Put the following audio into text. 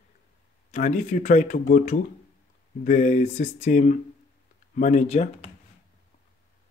And if you try to go to the system manager,